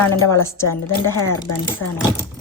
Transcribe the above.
ആണ് എന്റെ വള സ്റ്റാൻഡ്. ഇതെന്റെ ഹെയർ ബാൻഡ്സ് ആണ്.